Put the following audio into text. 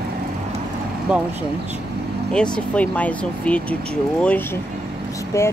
Bom, gente, esse foi mais um vídeo de hoje. Espero